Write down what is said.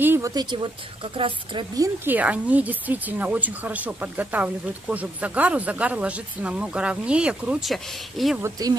И вот эти вот как раз скрабинки, они действительно очень хорошо подготавливают кожу к загару. Загар ложится намного ровнее, круче. И вот именно.